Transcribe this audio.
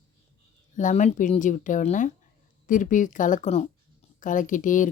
Lemon பிழிஞ்சு விட்டோடனே திருப்பி கலக்கணும். கலக்கிட்டே.